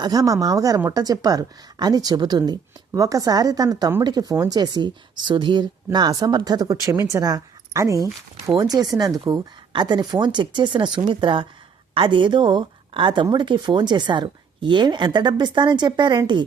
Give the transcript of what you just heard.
మా మామగారు ముట్ట చెప్పారు అని చెబుతుంది. ఒకసారి తన తమ్ముడికి ఫోన్ చేసి, సుధీర్ నా అసమర్థతకు క్షమించరా అని ఫోన్ చేసినందుకు అతని ఫోన్ చెక్ చేసిన సుమిత్ర అదేదో ఆ తమ్ముడికి ఫోన్ చేశారు. ఏం ఎంత డబ్బిస్తానని చెప్పారేంటి?